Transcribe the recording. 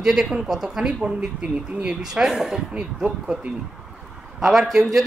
দেখুন কতখানি পণ্ডিত তিনি, তিনি এ বিষয়ে কতখানি দক্ষ তিনি। আবার কেউ যদি